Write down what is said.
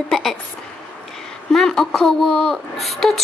LPS. Mam około 100.